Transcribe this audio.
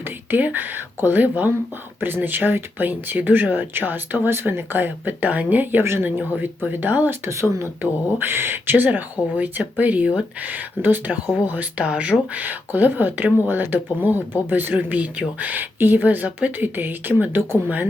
Йти, коли вам призначають пенсію. Дуже часто у вас виникає питання, я вже на нього відповідала, стосовно того, чи зараховується період до страхового стажу, коли ви отримували допомогу по безробіттю. І ви запитуєте, якими документами.